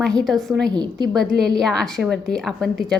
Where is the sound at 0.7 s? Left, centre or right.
Centre.